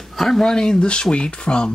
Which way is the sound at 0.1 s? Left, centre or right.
Centre.